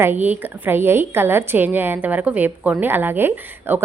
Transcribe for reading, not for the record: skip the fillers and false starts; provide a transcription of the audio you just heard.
Fry అయ్యి colour change అయ్యేంత వరకు వేపుకోండి. అలాగే ఒక